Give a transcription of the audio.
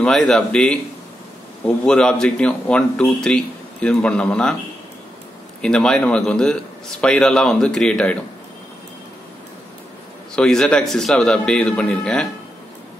மாதிரி இதை அப்படியே ஒவ்வொரு ஆப்ஜெக்டையும் 1 2 3 இதுன்னு பண்ணோம்னா இந்த மாதிரி நமக்கு வந்து ஸ்பைரலாக வந்து கிரியேட் ஆகிடும். ஸோ இசட் ஆக்சிஸில் அதை அப்படியே இது பண்ணியிருக்கேன்.